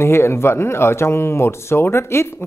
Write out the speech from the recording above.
Hiện vẫn ở trong một số rất ít.